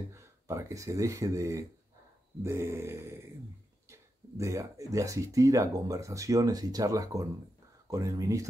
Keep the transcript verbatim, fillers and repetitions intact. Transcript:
Para que se deje de, de, de, de asistir a conversaciones y charlas con, con el ministro.